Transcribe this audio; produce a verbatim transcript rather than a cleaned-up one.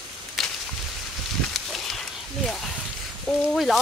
នេះអូយល្អ។